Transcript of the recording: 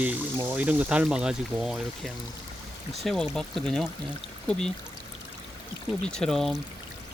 뭐 이런 거 닮아 가지고 이렇게 세워 봤거든요. 예, 두꺼비처럼.